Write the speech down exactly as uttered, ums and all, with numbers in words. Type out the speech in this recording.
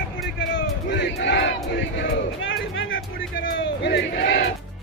पूरी करो, पूरी करो, पूरी करो, हमारी मांगे पूरी करो, पूरी करो।